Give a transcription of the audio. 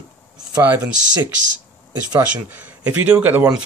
5 and 6 is flashing. If you do get the 1,